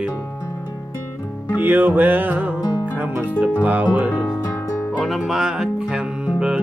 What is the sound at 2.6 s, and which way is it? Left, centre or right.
Music, left.